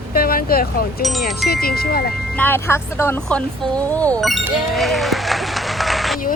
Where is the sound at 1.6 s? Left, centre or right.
Left.